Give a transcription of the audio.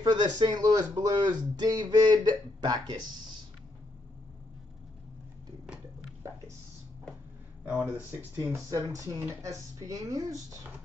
For the St. Louis Blues, David Backes. David Backes. Now onto the 16-17 SP game used.